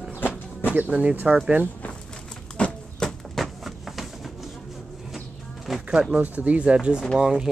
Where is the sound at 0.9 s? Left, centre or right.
Right.